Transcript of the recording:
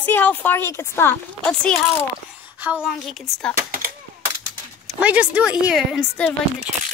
See how far he could stop. Let's see how long he can stop. Wait, just do it here instead of like the church.